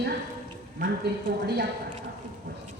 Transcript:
นะมันเป็นตัวอริยสัจเป็นข้อ